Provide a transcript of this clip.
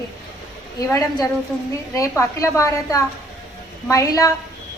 ఇవ్వడం జరుగుతుంది. రేపు అఖిల భారత మహిళా